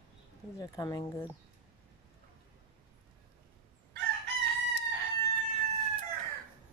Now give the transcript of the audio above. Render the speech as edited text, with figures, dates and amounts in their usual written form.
These are coming good.